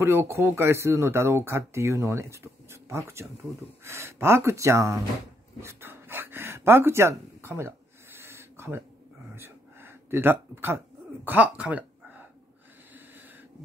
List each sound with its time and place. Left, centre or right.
0.0 s speech: right
5.6 s a sound: right
11.2 s speech: centre